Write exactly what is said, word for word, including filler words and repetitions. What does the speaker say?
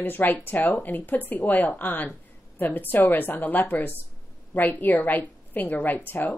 And his right toe, and he puts the oil on the Metzora's, on the leper's right ear, right finger, right toe.